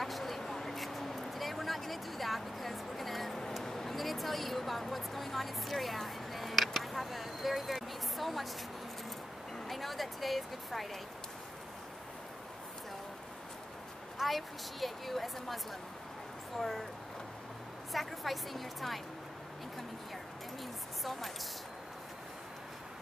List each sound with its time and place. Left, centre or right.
0.0 s a sound: centre
3.6 s speech: centre
9.7 s a woman's voice: centre
14.1 s a woman's voice: centre
17.9 s a woman's voice: centre
21.0 s speech: centre